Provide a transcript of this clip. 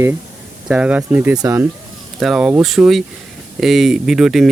চারা গাছ নিতে চান তারা অবশ্যই এই ভিডিওটি।